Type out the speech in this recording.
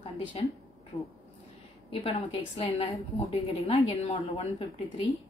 Condition true. இப்போ நமக்கு எக்ஸில் என்ன இருக்கும் அப்படின்னு கேட்டிங்கன்னா, என் மாடல் 153.